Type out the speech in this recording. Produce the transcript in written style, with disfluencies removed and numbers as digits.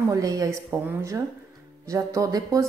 Molhei a esponja, já tô depositando.